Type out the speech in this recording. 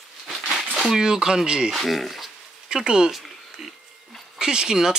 こういう感じ。うん。ちょっと景色になっ